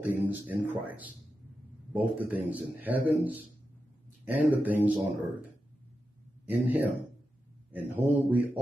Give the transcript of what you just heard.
Things in Christ, both the things in heavens and the things on earth. In him, in whom we